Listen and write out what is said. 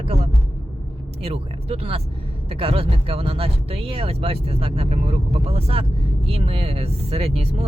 І рухаємось. Тут у нас така розмітка, вона начебто є. Ось бачите, знак напряму руху по полосах, і ми з середньої смуги.